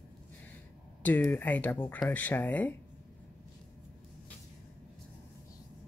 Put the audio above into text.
Do a double crochet.